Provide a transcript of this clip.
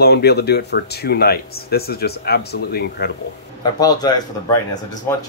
Alone be able to do it for 2 nights. This is just absolutely incredible. I apologize for the brightness. I just want